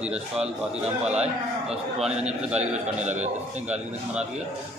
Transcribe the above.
रशपाल आदि रामपाल आए और उसको पुरानी रंजिश से गाली गलौज करने लगे। तो इसने गाली गलौज मना किया।